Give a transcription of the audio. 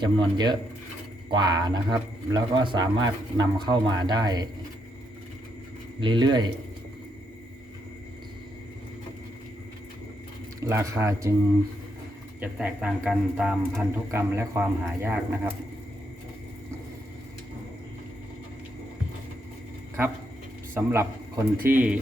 จำนวนเยอะ กว่านะครับ แล้วก็สามารถนำเข้ามาได้ เรื่อยๆ ราคาจึง จะแตกต่างกันตามพันธุกรรมและความหายากนะครับ ครับสำหรับคนที่